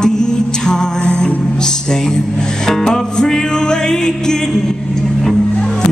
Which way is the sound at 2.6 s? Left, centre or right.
Centre.